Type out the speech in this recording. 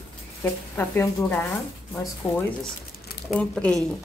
Que é pra pendurar umas coisas. Comprei.